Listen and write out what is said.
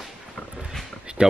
Ich glaube,